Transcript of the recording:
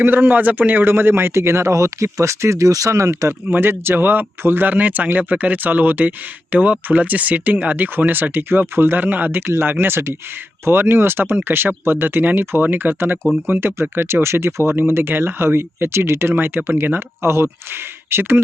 मित्रांनो, आज आपण या व्हिडिओमध्ये माहिती घेणार आहोत की 35 दिवसानंतर म्हणजे जेव्हा फुलधारणा हे चांगल्या प्रकारे चालू होते तेव्हा फुलाची सेटिंग अधिक होण्यासाठी किंवा फुलधारणा अधिक लागण्यासाठी फवारणी व्यवस्थापन कशा पद्धतीने आणि फवारणी करताना कोणकोणत्या प्रकारची औषधी फवारणीमध्ये घ्यायला हवी याची डिटेल माहिती आपण घेणार आहोत. शेतकरी.